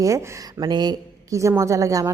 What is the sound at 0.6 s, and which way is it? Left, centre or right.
Speech, right.